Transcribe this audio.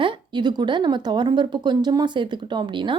இது கூட நம்ம துவரம்பருப்பு கொஞ்சமாக சேர்த்துக்கிட்டோம் அப்படின்னா